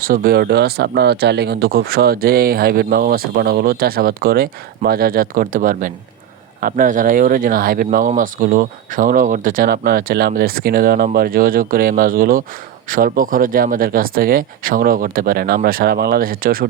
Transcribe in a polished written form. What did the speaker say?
So viewers, আপনারা চাইলে কিন্তু খুব সহজে এই হাইব্রিড মাগুর মাছের পোনাগুলো চাষাবাদ করে বাজারজাত করতে পারবেন। আপনারা যারা এই অরিজিনাল হাইব্রিড মাগুর মাছগুলো সংগ্রহ করতে চান, আপনারা চাইলে আমাদের স্ক্রিনে দেওয়া নম্বর যোগাযোগ করে এই মাছগুলো স্বল্প খরচে আমাদের কাছ থেকে সংগ্রহ করতে পারেন। আমরা সারা বাংলাদেশের 64।